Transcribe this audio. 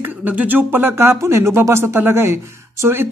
Nagjo-joke pala kahapon eh, lumabas na talaga eh. So ito.